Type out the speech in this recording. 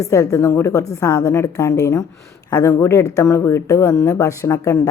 സ്ഥലത്തു നിന്നും കൂടി കുറച്ച് സാധനം എടുക്കാണ്ടേനു. അതും കൂടി എടുത്ത് നമ്മൾ വീട്ടിൽ വന്ന് ഭക്ഷണമൊക്കെ.